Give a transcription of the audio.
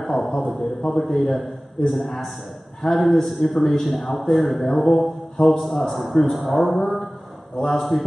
Call it public data. Public data is an asset. Having this information out there and available helps us, improves our work, allows people.